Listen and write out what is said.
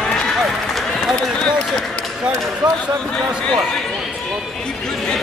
All right, you're closer. You're close up, you gotta score.